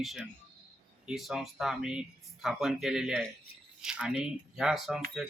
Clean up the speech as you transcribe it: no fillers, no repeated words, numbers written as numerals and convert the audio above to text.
Mission ही संस्था आम्ही स्थापन केलेली आहे आणि ह्या संस्थेत.